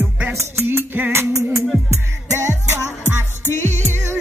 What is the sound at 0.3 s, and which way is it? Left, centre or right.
Music, right.